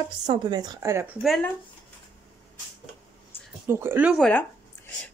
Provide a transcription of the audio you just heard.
Hop, ça on peut mettre à la poubelle. Donc le voilà.